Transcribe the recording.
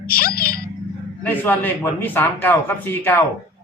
ในส่วนเลขบนมี39กับ49